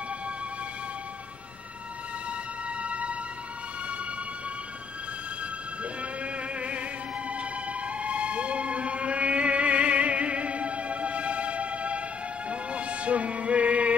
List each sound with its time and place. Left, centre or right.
2.8 s music: right
6.2 s music: right